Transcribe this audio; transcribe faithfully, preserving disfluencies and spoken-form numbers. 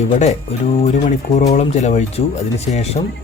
ഇവിടെ ഒരു ഒരു മണിക്കൂറോളം ചിലവഴിച്ചു. അതിനുശേഷം.